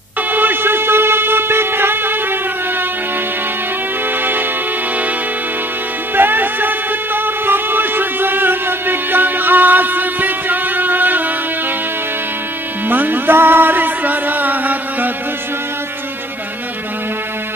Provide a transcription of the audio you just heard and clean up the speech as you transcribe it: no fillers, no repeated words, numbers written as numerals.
بکش ظلم بکن، بے شک تو بکش ظلم بکن، آس بجن۔ من دار سرا کدشاں چپ نباں۔